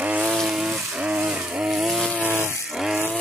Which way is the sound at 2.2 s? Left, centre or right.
Right.